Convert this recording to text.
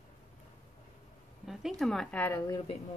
I think I might add a little bit more.